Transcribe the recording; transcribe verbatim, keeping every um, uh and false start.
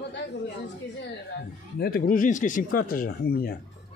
Ну, это грузинская сим-карта же у меня.